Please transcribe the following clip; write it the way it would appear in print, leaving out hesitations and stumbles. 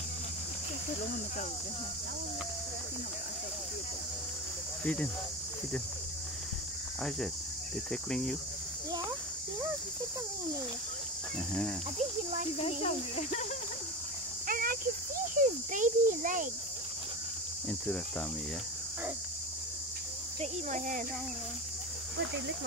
Feed him, feed him. Isaac, they tickling you? Yeah, he was tickling me. I think he likes me. And I can see his baby legs. Into the tummy, yeah? They eat my hand. But they lick my